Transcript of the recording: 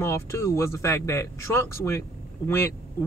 Off too was the fact that Trunks went.